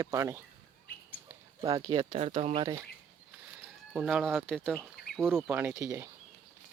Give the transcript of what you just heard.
પાણી. બાકી અત્યારે તો અમારે ઉનાળો આવતે તો પૂરું પાણી થઈ જાય.